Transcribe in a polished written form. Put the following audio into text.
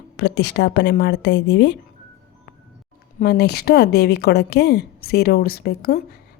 ಪ್ರತಿಷ್ಠಾಪನೆ ಮಾಡ್ತಾಯಿದ್ದೀವಿ. ನೆಕ್ಸ್ಟು ಆ ದೇವಿ ಕೊಡೋಕ್ಕೆ ಸೀರೆ ಉಡಿಸ್ಬೇಕು.